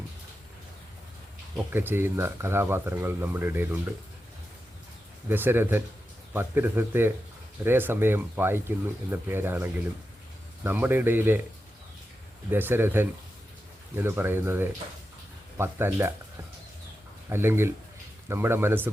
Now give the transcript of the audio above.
ഒക്കെ ചെയ്യുന്ന കഥാപാത്രങ്ങൾ നമ്മുടെ ഇടയിലുണ്ട്. ദശരഥൻ 10 രഥത്തെ ഒരേ സമയം പായിക്കുന്നു എന്ന പേരാണെങ്കിലും നമ്മുടെ ഇടയിലെ ദശരഥൻ എന്ന് പറയുന്നത് 10 അല്ല, അല്ലെങ്കിൽ നമ്മുടെ മനസ്സ്.